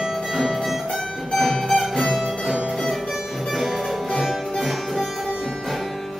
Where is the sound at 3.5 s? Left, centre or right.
Centre.